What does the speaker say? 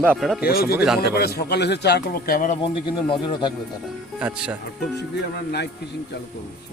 বা আপনারা পুকুর সম্পর্কে জানতে পারেন। সকালে এসে চা করবো, ক্যামেরা বন্দি কিন্তু নজরে থাকবে তারা। আচ্ছা। আর খুব শীঘ্রই আমরা নাইট ফিশিং চালু করবো।